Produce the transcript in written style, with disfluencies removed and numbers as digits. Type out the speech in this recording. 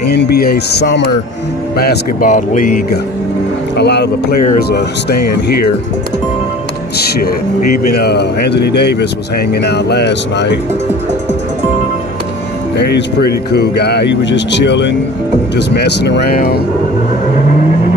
NBA Summer Basketball League. A lot of the players are staying here. Shit, even Anthony Davis was hanging out last night. He's a pretty cool guy. He was just chilling, just messing around.